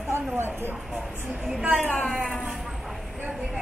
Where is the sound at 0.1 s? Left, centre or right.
Right.